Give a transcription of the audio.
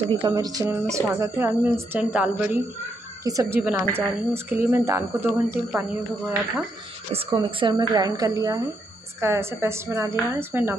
सभी का मेरे चैनल में स्वागत है। आज मैं इंस्टेंट दाल बड़ी की सब्ज़ी बनाने जा रही हूँ। इसके लिए मैं दाल को 2 घंटे पानी में भिगोया था। इसको मिक्सर में ग्राइंड कर लिया है। इसका ऐसे पेस्ट बना लिया है। इसमें नमक।